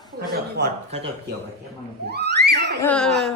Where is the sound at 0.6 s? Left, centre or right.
Right.